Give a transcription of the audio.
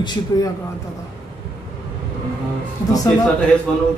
इच्छितो या काळात आता? आता आता हेच म्हणू.